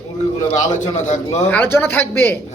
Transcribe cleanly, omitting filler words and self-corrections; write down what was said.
মুরগিগুলো আলোচনা থাকলো। আলোচনা থাকবে।